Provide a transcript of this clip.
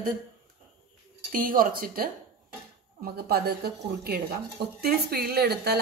ഇത് തീ കുറച്ചിട്ട് നമുക്ക് പതുക്കെ കുറുക്കിയെടുക്കാം. ഒത്തിരി സ്പീഡിൽ എടുത്താൽ